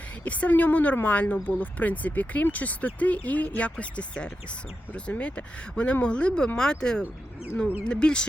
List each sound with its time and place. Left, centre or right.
0.3 s speech: left